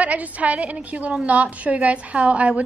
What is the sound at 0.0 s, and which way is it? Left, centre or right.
A woman's voice, right.